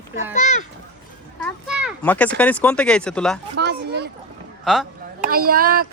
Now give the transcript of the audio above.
मक्याचं कणीस कोणतं घ्यायचं तुला? भाजलेलं. हा. आया.